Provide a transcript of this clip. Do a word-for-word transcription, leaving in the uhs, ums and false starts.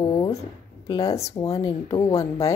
Four plus one into one by.